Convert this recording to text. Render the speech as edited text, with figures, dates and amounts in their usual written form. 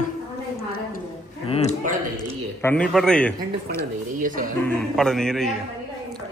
ठंड नहीं पड़ रही है। ठंड पड़ नहीं रही है सर। पड़ नहीं रही है।